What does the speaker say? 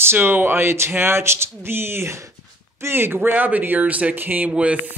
So I attached the big rabbit ears that came with